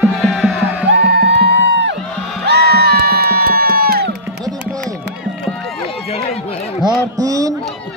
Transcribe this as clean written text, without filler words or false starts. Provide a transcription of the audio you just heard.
Getting point. 13.